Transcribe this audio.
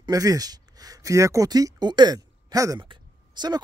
ما فيهش، فيها côté و aile. هذا مك. السلام.